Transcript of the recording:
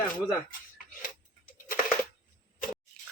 Hoja.